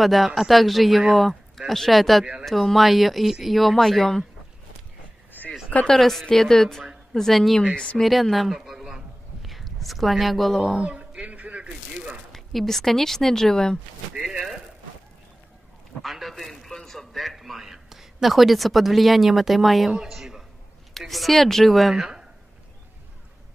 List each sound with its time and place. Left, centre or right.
0.0 s speech: centre
5.9 s speech: centre
7.7 s speech: left
8.0 s a sound: centre
9.5 s speech: centre
10.8 s a sound: right
12.3 s speech: centre
16.0 s a sound: centre
20.9 s a woman's voice: centre